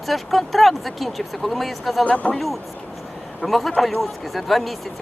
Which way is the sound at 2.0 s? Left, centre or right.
Left.